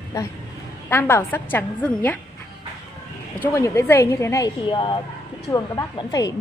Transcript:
Đây, tam bảo sắc trắng rừng nhé. Nói chung là những cái dề như thế này thì thị trường các bác vẫn phải.